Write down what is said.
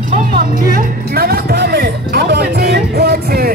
Nana Kwame Adɔnten Boateng.